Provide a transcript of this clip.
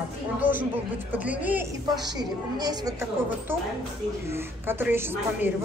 Он должен был быть подлиннее и пошире. У меня есть вот такой вот топ, который я сейчас померю.